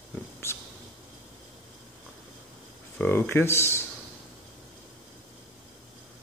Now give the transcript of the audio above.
Oops. Focus.